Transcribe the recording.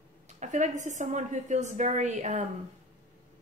I feel like this is someone who feels very